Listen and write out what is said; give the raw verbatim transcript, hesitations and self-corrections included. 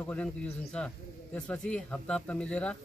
कोरियनको use हुन्छ। त्यसपछि हप्ता हप्ता मिलेर।